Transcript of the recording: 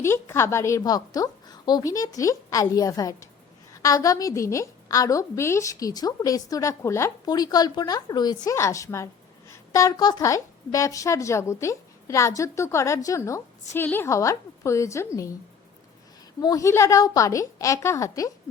খাবারের ভক্ত অভিনেত্রী আলিয়া ভাট। আগামী দিনে আরও বেশ কিছু রেস্তোরাঁ খোলার পরিকল্পনা রয়েছে আসমার। তার কথায়, ব্যবসার জগতে রাজত্ব করার জন্য ছেলে হওয়ার প্রয়োজন নেই, মহিলারাও পারে একা হাতে।